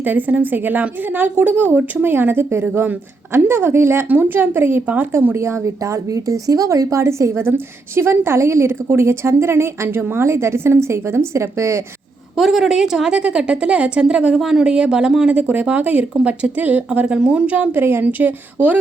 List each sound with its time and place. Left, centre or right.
0.0 s a woman's voice: right
2.5 s a woman's voice: right
4.1 s a woman's voice: right
5.3 s speech: right
7.4 s a woman's voice: right
10.0 s a woman's voice: right
10.2 s a woman's voice: right
12.4 s a woman's voice: centre; by 14.3 s right
14.3 s speech: centre
15.3 s a woman's voice: right
17.1 s a woman's voice: centre
17.7 s a woman's voice: right
18.0 s a woman's voice: right